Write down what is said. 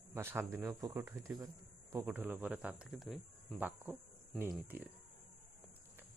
বা 7 দিনেও প্রকট হইতে পারে। প্রকট হলে পরে তার থেকে তুমি বাক্য নিয়ে নিতে হবে।